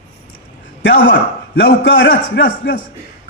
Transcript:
त्यावर लवकरच रस रस.